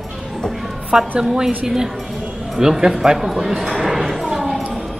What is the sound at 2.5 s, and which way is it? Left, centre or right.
Speech, centre.